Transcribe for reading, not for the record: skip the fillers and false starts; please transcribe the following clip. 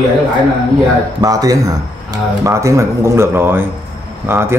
Về lại là về. 3 tiếng hả? 3 tiếng là cũng cũng được rồi. 3 tiếng.